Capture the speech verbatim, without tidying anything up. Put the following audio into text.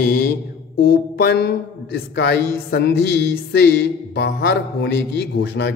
Open sky संधि से बाहर होने की घोषणा।